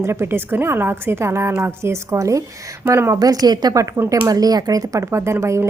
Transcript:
అందులో పెట్టేసుకొని ఆ లాక్స్ అయితే అలా లాక్ చేసుకోవాలి. మన మొబైల్ చేతితో పట్టుకుంటే మళ్ళీ ఎక్కడైతే పడిపోద్దని భయం.